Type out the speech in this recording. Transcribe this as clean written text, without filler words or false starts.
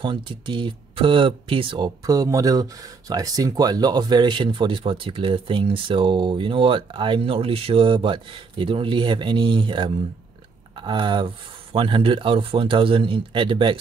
Quantity per piece or per model. So I've seen quite a lot of variation for this particular thing. So you know what, I'm not really sure, but they don't really have any 100 out of 1000 at the back.